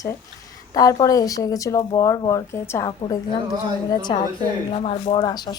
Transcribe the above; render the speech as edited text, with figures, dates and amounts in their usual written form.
তারপরে এসে গেছিলো বর, বরকে চা করে দিলাম, দুজন মিলে চা খেয়ে নিলাম। আর বর আসার।